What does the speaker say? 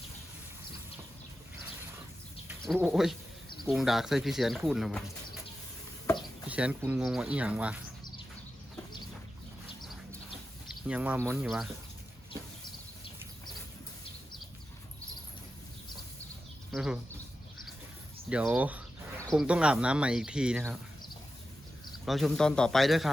โอ้ยโกงดากใส่พี่แสนคุณแล้วมัน พี่แสนคุณงงว่าอีหยังวะ อีหยังว่ามนอยู่วะ เออ เดี๋ยว คงต้องอาบน้ำใหม่อีกทีนะครับ เราชมตอนต่อไปด้วยครับ